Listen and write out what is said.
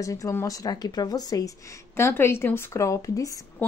A gente vai mostrar aqui pra vocês. Tanto ele tem os croppeds,